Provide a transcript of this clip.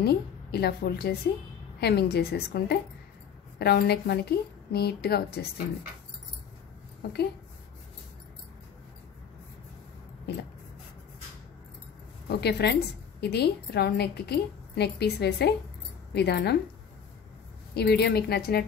ఇలా ఫోల్డ్ చేసి హెమ్మింగ్ చేసేసుకుంటే రౌండ్ నెక్ మనకి నీట్గా వచ్చేస్తుంది. ఓకే, ఇలా. ఓకే ఫ్రెండ్స్, ఇది రౌండ్ నెక్కి నెక్ పీస్ వేసే విధానం. ఈ వీడియో మీకు నచ్చినట్టు.